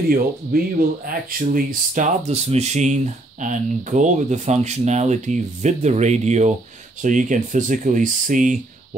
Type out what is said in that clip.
Video, we will actually start this machine and go with the functionality with the radio so you can physically see